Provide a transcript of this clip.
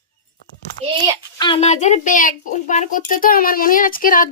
এই আনাজের ব্যাগ বার করতে তো আমার মনে হয় আজকে রাত।